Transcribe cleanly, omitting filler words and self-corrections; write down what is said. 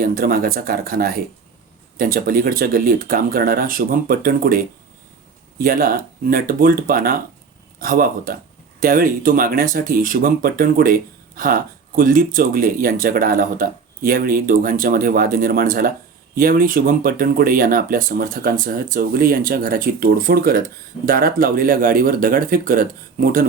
यंत्रमागाचा कारखाना आहे. त्यांच्या पलीकडच्या गल्लीत काम करणारा शुभम पट्टणकुडे याला नटबोल्ट पाना हवा होता. त्यावेळी तो मागण्यासाठी शुभम पट्टणकुडे हा कुलदीप चौगले यांच्याकडे आला होता. यावेळी दोघांच्यामध्ये वाद निर्माण झाला. यावेळी शुभम पट्टणकुडे यांना आपल्या समर्थकांसह चौगले यांच्या घराची तोडफोड करत दारात लावलेल्या गाडीवर दगडफेक करत मोठं.